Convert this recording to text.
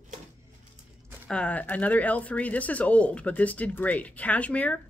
Another L3. This is old, but this did great. Cashmere.